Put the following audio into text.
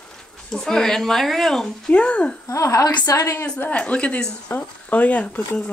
We're in my room. Yeah. Oh, how exciting is that? Look at these. Oh yeah, put those on.